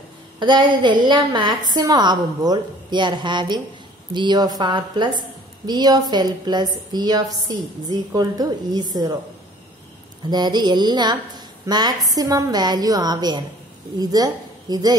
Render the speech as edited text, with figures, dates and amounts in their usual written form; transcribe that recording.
അതായത് ഇതെല്ലാം മാക്സിമം ആവുമ്പോൾ we are having V of R plus V of L plus V of C is equal to E0. അതായത് എല്ലാം maximum value ആവുകയാണ്. ഇത് ഇത്.